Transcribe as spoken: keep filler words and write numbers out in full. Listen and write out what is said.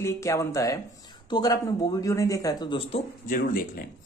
लिए क्या बनता है, तो अगर आपने वो वीडियो नहीं देखा है तो दोस्तों जरूर देख लें।